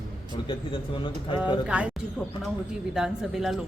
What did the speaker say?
थोडक्यात की त्यांचं म्हणणं होतं काही करत काय जी स्वप्न होती विधानसभेला.